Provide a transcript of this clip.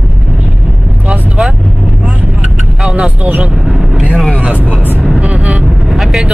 Класс 2? Класс 2. А у нас должен? Первый у нас класс. Угу. Опять.